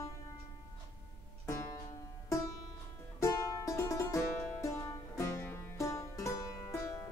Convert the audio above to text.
(no speech)